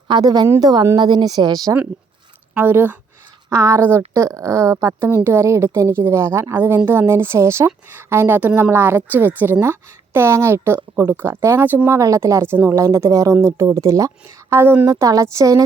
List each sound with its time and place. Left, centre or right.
0.1 s speech: right
2.6 s speech: right
3.5 s a woman's voice: right
11.9 s a woman's voice: right
14.5 s speech: right
14.8 s a woman's voice: right